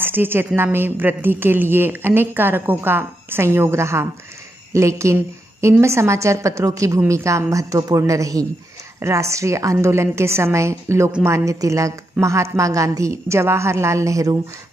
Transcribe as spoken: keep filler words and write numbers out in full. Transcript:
राष्ट्रीय चेतना में वृद्धि के लिए अनेक कारकों का संयोग रहा, लेकिन इनमें समाचार पत्रों की भूमिका महत्वपूर्ण रही। राष्ट्रीय आंदोलन के समय लोकमान्य तिलक, महात्मा गांधी, जवाहरलाल नेहरू।